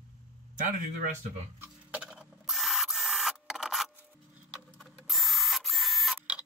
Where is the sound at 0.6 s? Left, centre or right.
Right.